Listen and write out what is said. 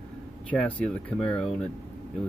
chassis of the Camaro, and it was